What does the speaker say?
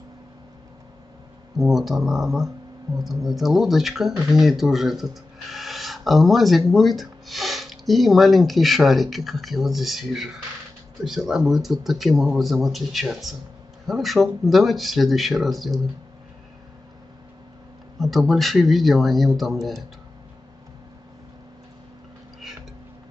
Вот она. Вот она, эта лодочка. В ней тоже этот алмазик будет. И маленькие шарики, как я вот здесь вижу. То есть она будет вот таким образом отличаться. Хорошо, давайте в следующий раз сделаем. А то большие видео, они утомляют.